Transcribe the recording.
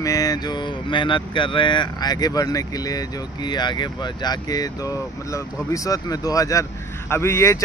में जो मेहनत कर रहे हैं आगे बढ़ने के लिए, जो कि आगे जाके दो मतलब भविष्य में 2000 अभी ये।